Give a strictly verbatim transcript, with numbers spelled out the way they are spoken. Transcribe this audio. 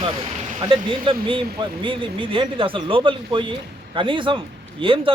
అంటే దీంట్లో మీ మీది మీది ఏంటిది అసలు? లోపలికి పోయి కనీసం ఏం.